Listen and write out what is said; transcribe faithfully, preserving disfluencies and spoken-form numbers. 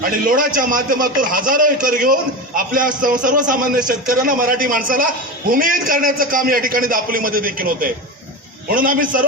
आणि लोढाच्या माध्यमातून हजारो एकर घेऊन आपल्या सर्व- सर्वसामान्य शेतकऱ्यांना, मराठी माणसाला भूमिहीन करण्याचं काम या ठिकाणी दापोलीमध्ये देखील होतंय. म्हणून आम्ही सर्व.